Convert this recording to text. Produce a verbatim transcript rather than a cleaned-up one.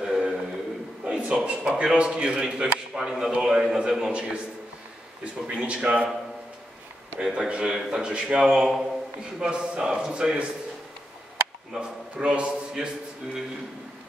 No i co? Papieroski, jeżeli ktoś pali na dole i na zewnątrz jest, jest popielniczka, także, także śmiało. I chyba a, W C jest na wprost, jest... Yy,